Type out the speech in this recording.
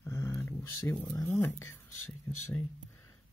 And we'll see what they're like. So you can see.